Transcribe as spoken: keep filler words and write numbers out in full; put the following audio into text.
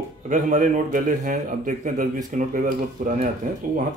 अगर हमारे नोट गले हैं, आप देखते हैं दस बीस के नोट कई बार बहुत पुराने आते हैं, तो वहाँ।